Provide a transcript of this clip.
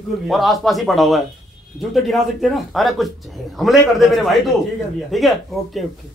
और आसपास ही पड़ा हुआ है। जूते गिरा सकते ना? अरे कुछ हमले कर दे मेरे भाई तू। ठीक है भैया, ठीक है, ओके ओके।